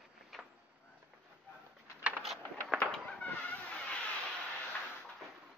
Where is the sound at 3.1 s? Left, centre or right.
Left.